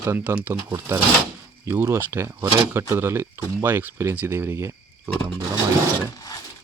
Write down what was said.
ತಂದು ತಂದು ತಂದು ಕೊಡ್ತಾರೆ. ಇವರು ಅಷ್ಟೇ, ಹೊರೆ ಕಟ್ಟೋದ್ರಲ್ಲಿ ತುಂಬ ಎಕ್ಸ್ಪೀರಿಯೆನ್ಸ್ ಇದೆ ಇವರಿಗೆ. ಇವರು ನಮ್ಮ ದೊಡ್ಡಮ್ಮ ಆಗಿರ್ತಾರೆ.